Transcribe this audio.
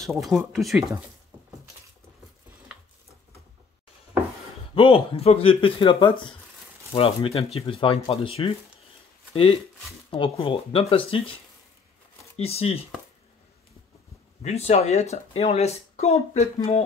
Se retrouve tout de suite. Bon, une fois que vous avez pétri la pâte, voilà, vous mettez un petit peu de farine par-dessus et on recouvre d'un plastique, ici d'une serviette, et on laisse complètement.